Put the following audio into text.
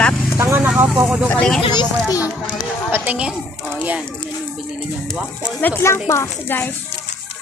Tanga, nakaupo ko doon. Patingin. Patingin. Oh, yan. Yan yung binili niyang waffle Wait lang po, guys.